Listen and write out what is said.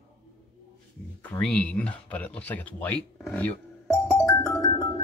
Green, but it looks like it's white.